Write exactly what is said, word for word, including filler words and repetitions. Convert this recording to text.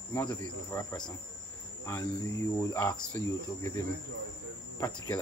Motor vehicle for a person, and you would ask for you to give him particular.